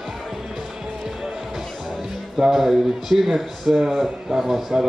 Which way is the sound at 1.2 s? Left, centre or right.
Centre.